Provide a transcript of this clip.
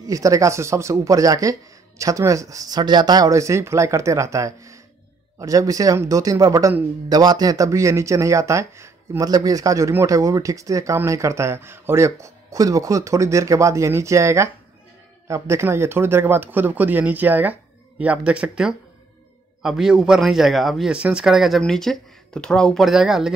इस तरीक़ा से सबसे ऊपर जाके छत में सट जाता है और ऐसे ही फ्लाई करते रहता है। और जब इसे हम 2-3 बार बटन दबाते हैं तब भी ये नीचे नहीं आता है, मतलब कि इसका जो रिमोट है वो भी ठीक से काम नहीं करता है। और ये खुद ब खुद थोड़ी देर के बाद ये नीचे आएगा। आप देखना, ये थोड़ी देर के बाद खुद ब खुद ये नीचे आएगा, ये आप देख सकते हो। अब ये ऊपर नहीं जाएगा, अब ये सेंस करेगा जब नीचे तो थोड़ा ऊपर जाएगा, लेकिन।